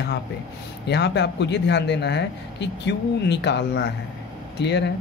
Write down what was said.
यहाँ पे आपको ये ध्यान देना है कि क्यू निकालना है, क्लियर है।